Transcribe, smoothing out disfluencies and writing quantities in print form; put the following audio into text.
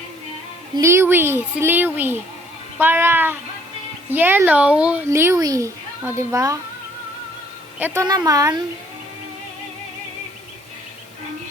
Liwi, si Liwi. Para yellow, Liwi. O, di ba? Ito naman,